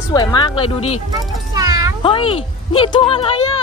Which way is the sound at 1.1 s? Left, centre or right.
Centre.